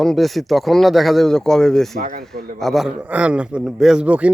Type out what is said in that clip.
বেশি তখন না দেখা যাবে যে কবে বেশি, আবার বেচবো কি।